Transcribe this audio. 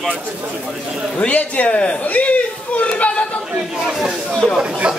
No jedzie! Idź, kurwa, za to!